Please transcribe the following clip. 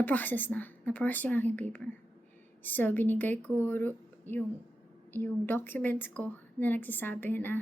Na-process na. Na-process yung aking paper. So, binigay ko yung documents ko na nagsasabi na.